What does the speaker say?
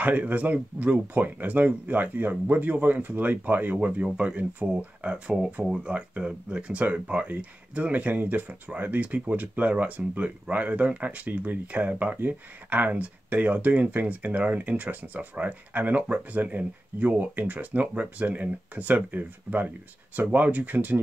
There's no real point. There's no, like, you know, whether you're voting for the Labour Party or whether you're voting for like the Conservative Party, it doesn't make any difference, right? These people are just Blairites in blue, right? They don't actually really care about you, and they are doing things in their own interest and stuff, right? And they're not representing your interest, not representing Conservative values. So why would you continue